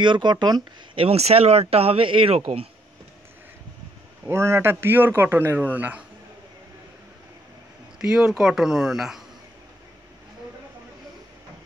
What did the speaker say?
Pure cotton এবং সালোয়ারটা হবে এইরকম। ওড়নাটা পিওর কটনের ওড়না, পিওর কটন ওড়না।